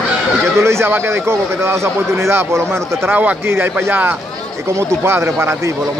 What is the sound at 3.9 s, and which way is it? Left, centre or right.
Speech, right.